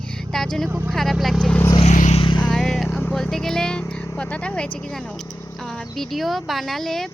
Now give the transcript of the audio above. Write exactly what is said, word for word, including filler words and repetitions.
তার জন্য খুব খারাপ লাগছে বুঝছো। আর বলতে গেলে কথাটা হয়েছে কি জানো, ভিডিও বানালে।